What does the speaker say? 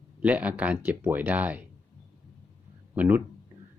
และอาการเจ็บป่วยได้ มนุษย์